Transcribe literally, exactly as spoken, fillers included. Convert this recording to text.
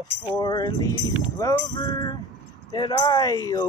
Four-leaf clover that I